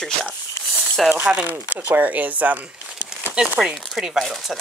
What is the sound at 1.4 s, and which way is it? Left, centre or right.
Speech, right.